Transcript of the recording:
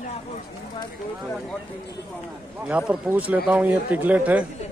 यहाँ पर पूछ लेता हूँ, ये पिगलेट है।